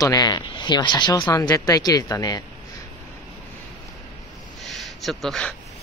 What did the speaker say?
とね、今車掌さん絶対切れてたね。ちょっと。